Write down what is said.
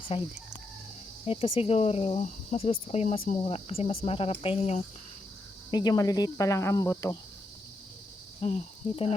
Side. Ito siguro, mas gusto ko yung mas mura kasi mas masarap kainin yung medyo maliliit pa lang ang buto. Dito na.